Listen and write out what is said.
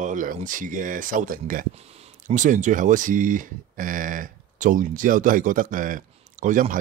兩次嘅修訂嘅。咁雖然最後一次做完之後都係覺得個音係。